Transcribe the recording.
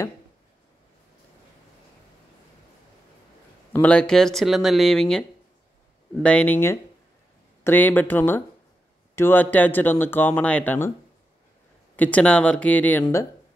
നമ്മൾ കയറി ചെല്ലുന്ന living, dining, 3 bedroom, 2 attached, ഒന്ന് കോമൺ ആയിട്ടാണ്. Kitchen work area ഉണ്ട്.